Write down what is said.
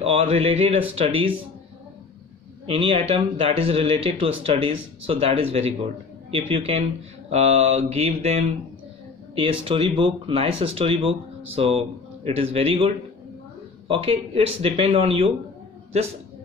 Or related studies, any item that is related to studies, so that is very good. If you can give them a storybook, nice storybook, so it is very good. Okay, it's depend on you. Just.